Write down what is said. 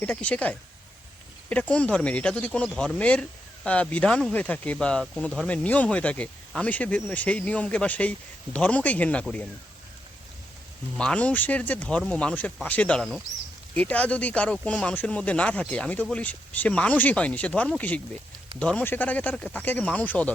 এটা কি শেখায়? এটা কোন ধর্মের? এটা যদি কোনো ধর্মের বিধান হয়ে থাকে বা কোনো ধর্মের নিয়ম হয়ে থাকে, আমি সেই নিয়মকে বা সেই ধর্মকেই ঘেন্না করি আমি। মানুষের যে ধর্ম, মানুষের পাশে দাঁড়ানো, এটা যদি কারো কোনো মানুষের মধ্যে না থাকে, আমি তো বলি সে মানুষই হয়নি, সে ধর্ম কী শিখবে? ধর্ম শেখার আগে তাকে আগে মানুষ হওয়া দরকার।